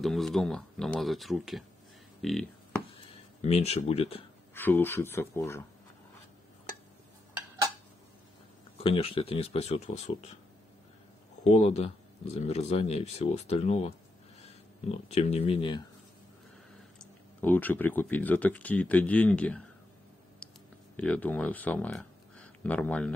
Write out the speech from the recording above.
Из дома намазать руки, и меньше будет шелушиться кожа. Конечно, это не спасет вас от холода, замерзания и всего остального, но тем не менее лучше прикупить. За такие-то деньги, я думаю, самое нормальное.